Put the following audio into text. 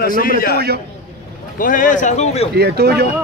El nombre tuyo. Coge esa, Rubio. ¿Y el tuyo?